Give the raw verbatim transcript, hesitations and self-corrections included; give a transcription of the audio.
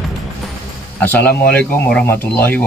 Assalamualaikum warahmatullahi.